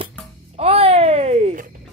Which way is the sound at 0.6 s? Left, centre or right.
Right.